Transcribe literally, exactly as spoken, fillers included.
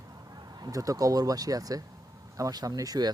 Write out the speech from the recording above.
যত কবরবাসী আছে আমার সামনেই শুয়ে।